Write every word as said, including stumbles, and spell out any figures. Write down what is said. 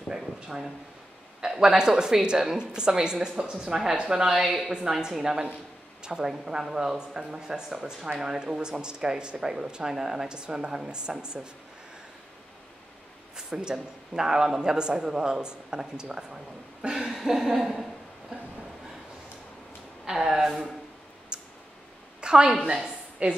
The Great Wall of China. When I thought of freedom, for some reason this popped into my head. When I was nineteen, I went travelling around the world, and my first stop was China, and I'd always wanted to go to the Great Wall of China, and I just remember having this sense of freedom. Now I'm on the other side of the world and I can do whatever I want. um, kindness is